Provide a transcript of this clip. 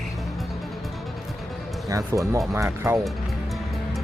งานสวนเหมาะมากเข้า